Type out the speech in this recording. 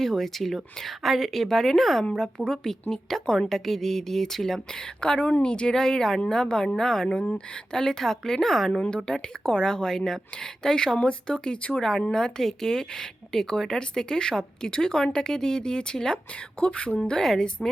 হয়েছিল। আর এবারে না আমরা পুরো পিকনিকটা কন্টাকে দিয়ে দিয়েছিলাম, কারণ নিজেরা এই রান্না বান্না আনন্দ তাহলে থাকলে না আনন্দটা ঠিক করা হয় না। তাই সমস্ত কিছু রান্না থেকে ডেকোরেটার্স থেকে সব কিছুই কন্টাকে দিয়ে দিয়েছিলাম। খুব সুন্দর অ্যারেঞ্জমেন্ট।